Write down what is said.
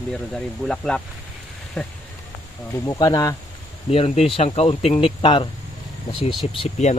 Meron na rin bulaklak. Bumuka na. Meron din siyang kaunting nektar. Nasisipsip yan.